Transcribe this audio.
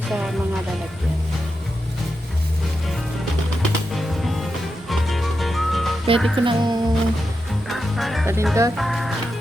Sa mga lalagyan. Pwede ko nang dalhin doon.